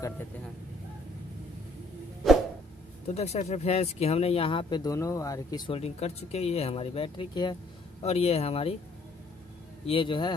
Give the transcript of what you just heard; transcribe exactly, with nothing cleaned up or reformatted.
कर देते हैं। तो देख सकते हैं फ्रेंड्स कि हमने यहाँ पे दोनों वायर की सोल्डरिंग कर चुके हैं। ये हमारी बैटरी की है और ये हमारी ये जो है।